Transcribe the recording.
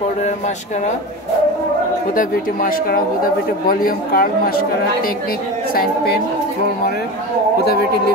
Powder mascara, Huda Beauty mascara, Huda Beauty volume curl mascara, Technique sign pen, ফ্লোরমারের Huda Beauty.